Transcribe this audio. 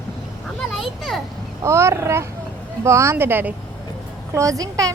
అమ్మ లైట్. ఓర్రే, బాగుంది daddy. Closing time.